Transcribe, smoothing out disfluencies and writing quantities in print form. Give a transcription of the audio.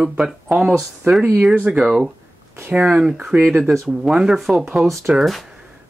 But almost 30 years ago, Karen created this wonderful poster.